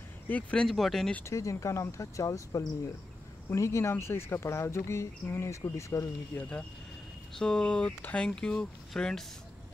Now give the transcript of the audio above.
एक French botanist थे जिनका नाम था चार्ल्स पल्मियर, उन्हीं के नाम से इसका पढ़ा, जो कि उन्होंने इसको डिस्कवर भी किया था। So thank you friends.